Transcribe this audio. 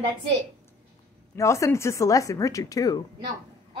That's it. No, I'll send it to Celeste and Richard too. No.